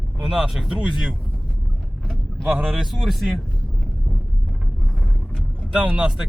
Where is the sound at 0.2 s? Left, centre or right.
Centre.